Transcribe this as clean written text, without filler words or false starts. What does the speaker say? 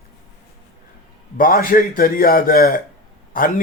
பாஷை தெரியாத.